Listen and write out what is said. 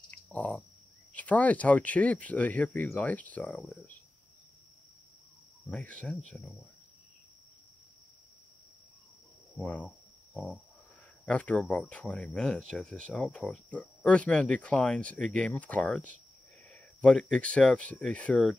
Surprised how cheap the hippie lifestyle is. Makes sense in a way. Well, after about 20 minutes at this outpost, Earthman declines a game of cards, but accepts a third